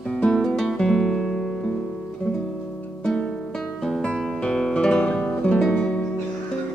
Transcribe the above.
(no speech)